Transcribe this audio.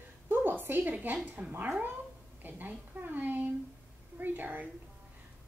Who will save it again tomorrow? Goodnight, crime. Returned.